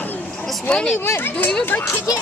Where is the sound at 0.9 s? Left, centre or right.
Left.